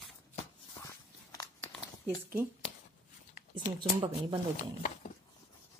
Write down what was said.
इसमें चुंबक नहीं बंद हो जाएंगे।